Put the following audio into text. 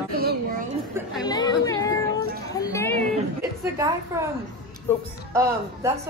Hello world. Hello world. Hello. It's the guy from, oops, that's.